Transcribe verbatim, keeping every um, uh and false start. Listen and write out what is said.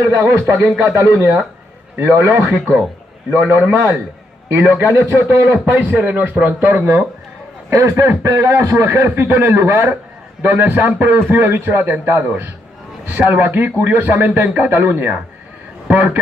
De agosto aquí en Cataluña, lo lógico, lo normal y lo que han hecho todos los países de nuestro entorno es desplegar a su ejército en el lugar donde se han producido dichos atentados, salvo aquí, curiosamente, en Cataluña, porque